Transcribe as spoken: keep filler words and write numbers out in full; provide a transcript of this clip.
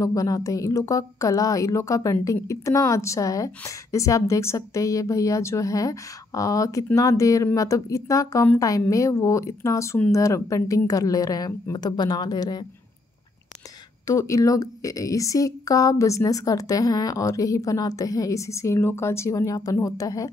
लोग बनाते हैं। इन लोग का कला, इन लोग का पेंटिंग इतना अच्छा है। जैसे आप देख सकते हैं ये भैया जो है आ, कितना देर मतलब इतना कम टाइम में वो इतना सुंदर पेंटिंग कर ले रहे हैं, मतलब बना ले रहे हैं। तो इन लोग इसी का बिजनेस करते हैं और यही बनाते हैं, इसी से इन लोग का जीवन यापन होता है।